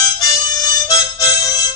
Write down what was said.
(no speech)